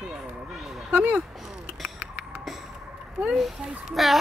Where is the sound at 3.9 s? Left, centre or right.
Centre.